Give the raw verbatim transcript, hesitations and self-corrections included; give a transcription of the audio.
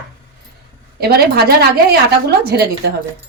এবারে ভাজার আগে এই আটাগুলো ঝেড়ে নিতে হবে।